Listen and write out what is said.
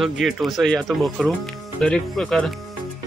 ગેટો છે યા તો બકરો, દરેક પ્રકાર.